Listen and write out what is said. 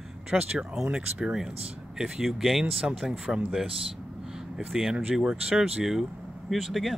Trust your own experience. If you gain something from this, if the energy work serves you, use it again.